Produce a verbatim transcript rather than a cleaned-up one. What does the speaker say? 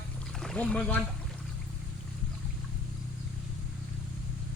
งมมือก่อน